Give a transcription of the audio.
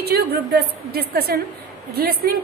You group discussion, listening.